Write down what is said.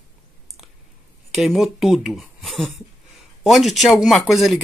Queimou tudo. Onde tinha alguma coisa ligada.